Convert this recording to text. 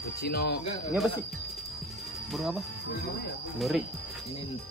Kucino. Ini apa sih? Burung apa? Nuri. Ini.